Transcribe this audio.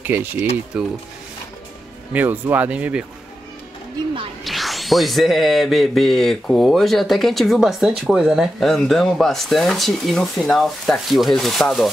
Qualquer jeito. Meu, zoado, hein, Bebeco? Demais. Pois é, Bebeco. Hoje até que a gente viu bastante coisa, né? Andamos bastante e no final tá aqui o resultado, ó.